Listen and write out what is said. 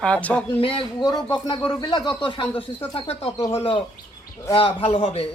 মেয়ে গরু বকনা গরুগুলা যত শান্তশিষ্ট থাকবে তত হলো ভালো হবে।